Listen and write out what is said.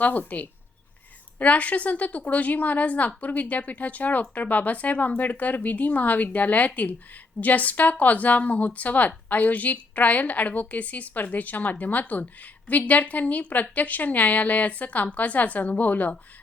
होते. राष्ट्रसंत तुकडोजी महाराज नागपूर विद्यापीठाच्या डॉक्टर बाबासाहेब आंबेडकर विधी महाविद्यालयातील जस्टा कॉजा महोत्सवात आयोजित ट्रायल ॲडव्होकेसी स्पर्धेच्या माध्यमातून विद्यार्थ्यांनी प्रत्यक्ष न्यायालयाचं कामकाज आज अनुभवलं.